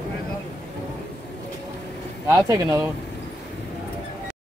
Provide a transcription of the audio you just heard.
I'll take another one.